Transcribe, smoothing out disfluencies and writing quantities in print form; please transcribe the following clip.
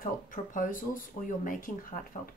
Proposals, or you're making heartfelt